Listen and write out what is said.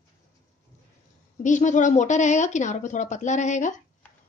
बीच में थोड़ा मोटा रहेगा, किनारों पे थोड़ा पतला रहेगा।